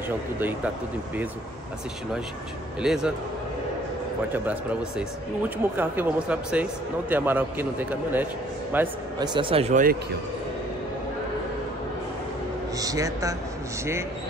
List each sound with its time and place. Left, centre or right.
2.8 s speech: centre
4.3 s a man's voice: centre; by 9.9 s right
12.7 s a man's voice: centre